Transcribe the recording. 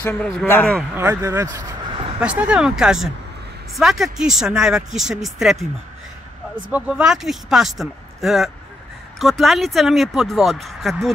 Sam razgovarao, ajde recite. Pa šta da vam kažem? Svaka kiša, najva kiša, mi strepimo. Zbog ovakvih paštamo. Kotlarnica nam je pod vodu kad bude.